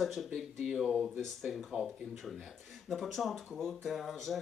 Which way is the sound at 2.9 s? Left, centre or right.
Centre.